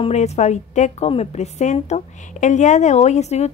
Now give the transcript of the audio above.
Nombre es Fabi Teco, me presento. El día de hoy estoy